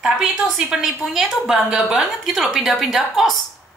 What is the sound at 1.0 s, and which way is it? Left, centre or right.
A woman's voice, centre.